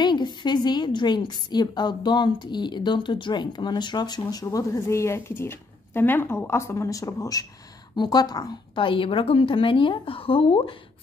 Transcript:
Drink fizzy drinks، يبقى don't drink، ما نشربش مشروبات غازية كتير، تمام، أو أصلا ما نشربهاش، مقاطعة. طيب رقم 8 who.